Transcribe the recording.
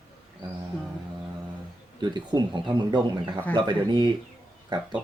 อยู่ตี้คุ้มของพระเมืองด้งเหมือนกั๋นครับ ค่ะ แล้วไปเดี๋ยวนี้ก็ตก